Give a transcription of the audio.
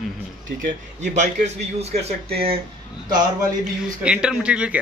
ठीक है, ये बाइकर्स भी यूज कर सकते हैं, कार वाले भी यूज कर सकते हैं। इंटर मटेरियल क्या?